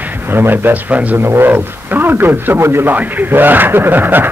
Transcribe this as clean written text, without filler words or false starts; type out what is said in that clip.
One of my best friends in the world. Oh, good. Someone you like. Yeah.